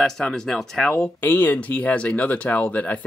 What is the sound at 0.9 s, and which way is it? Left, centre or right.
Speech, left.